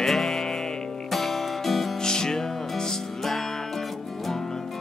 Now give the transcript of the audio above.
Just like a woman.